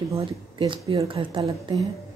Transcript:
बहुत क्रिस्पी और खस्ता लगते हैं।